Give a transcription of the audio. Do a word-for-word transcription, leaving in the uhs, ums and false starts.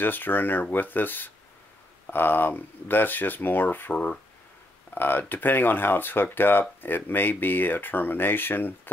Resistor in there with this. Um, that's just more for, uh, depending on how it's hooked up, it may be a termination.